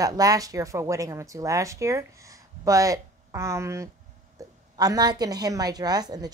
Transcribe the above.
Got last year for a wedding I went to last year, but I'm not going to hem my dress, and the